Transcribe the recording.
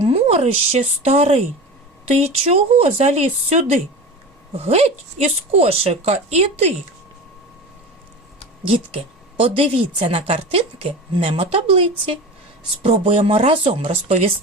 Морище старий, ти чого заліз сюди? Геть із кошика іди. Дітки, подивіться на картинки в мнемотаблиці. Спробуємо разом розповісти.